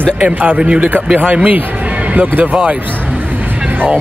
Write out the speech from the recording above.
The M Avenue, look up behind me. Look the vibes. Oh.